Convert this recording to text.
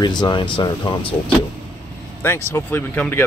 Redesigned center console too. Thanks. Hopefully we can come together.